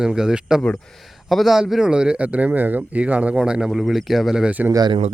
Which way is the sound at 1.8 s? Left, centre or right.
Right.